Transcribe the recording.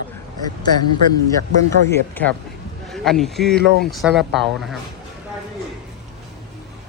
ไอ้แตงเป็นอยากเบิ่งเขาเห็ดครับ อันนี้คือโรงซาลาเปานะครับ